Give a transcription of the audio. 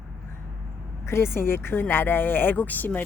그래서 이제 그 나라의 애국심을.